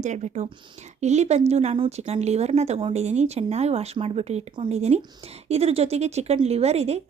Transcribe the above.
ಹೇಳ್ಬಿಟ್ಟು. ಇಲ್ಲಿ ಬಂದು ನಾನು ಚಿಕನ್ ಲಿವರ್ನ ತೊಗೊಂಡಿದ್ದೀನಿ, ಚೆನ್ನಾಗಿ ವಾಶ್ ಮಾಡಿಬಿಟ್ಟು ಇಟ್ಕೊಂಡಿದ್ದೀನಿ. ಇದ್ರ ಜೊತೆಗೆ ಚಿಕನ್ ಲಿವರ್ ಇದೆ.